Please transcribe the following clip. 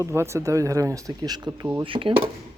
29 гривень ось такі шкатулочки.